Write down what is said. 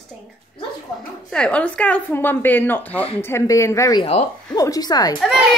It was actually quite nice. So, on a scale from 1 being not hot and 10 being very hot, what would you say? A very